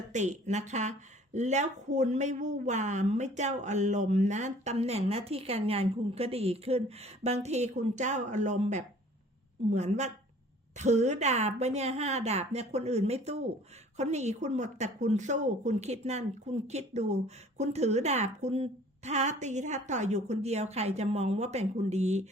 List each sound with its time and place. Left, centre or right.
0.1 s speech: right